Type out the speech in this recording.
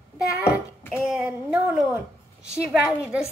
Bag, and no, she brought me this.